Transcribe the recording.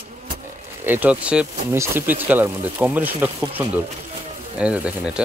এটা হচ্ছে মিষ্টি পিচ কালার মধ্যে, কম্বিনেশনটা খুব সুন্দর। এই যে দেখেন, এটা।